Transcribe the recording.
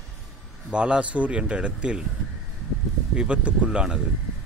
பாலாசூர் என்ற இடத்தில் விபத்துக்குள்ளானது.